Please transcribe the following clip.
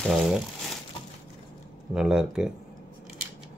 வாங்க, நல்லாயிருக்கு.